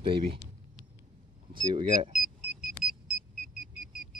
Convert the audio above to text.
Baby. Let's see what we got.